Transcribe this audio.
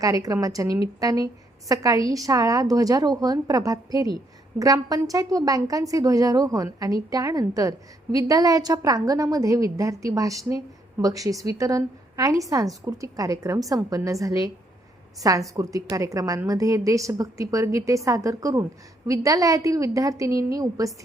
कार्यक्रमाच्या निमित्ताने सकाळी शाळा ध्वजारोहण, प्रभात फेरी, ग्रामपंचायत व बँकांचे ध्वजारोहण आणि त्यानंतर विद्यालयाच्या प्रांगणामध्ये विद्यार्थी भाषणे, बक्षीस वितरण आणि सांस्कृतिक कार्यक्रम संपन्न झाले. सांस्कृतिक कार्यक्रमांमध्ये देशभक्तीपर गीते सादर करून विद्यालयातील विद्यार्थिनींनी उपस्थित.